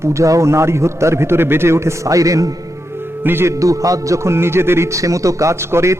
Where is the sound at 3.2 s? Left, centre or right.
Right.